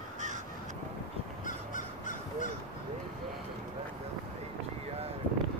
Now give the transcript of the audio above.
AGI.